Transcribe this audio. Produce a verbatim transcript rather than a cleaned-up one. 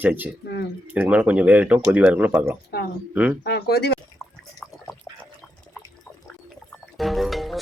ஆச்சு. ம். இதுக்கு மேலே கொஞ்சம் வேகட்டும், கொதி வரக்குள்ள பார்க்கலாம். ஆ. ம். ஆ, கொதி.